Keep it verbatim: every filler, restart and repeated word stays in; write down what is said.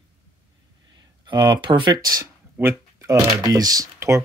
Uh, perfect with uh, these torque.